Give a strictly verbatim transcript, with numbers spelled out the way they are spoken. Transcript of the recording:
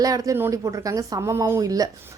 எல்லா இடத்துலையும் நோண்டி போட்டிருக்காங்க, சமமாகவும் இல்லை.